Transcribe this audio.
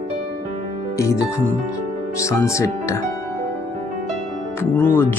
এই দেখুন সানসেটটা, পুরো।